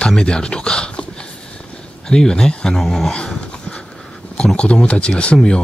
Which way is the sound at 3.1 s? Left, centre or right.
Left.